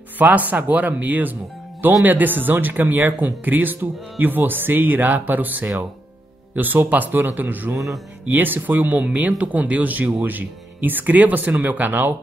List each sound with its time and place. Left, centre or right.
0.2 s speech: right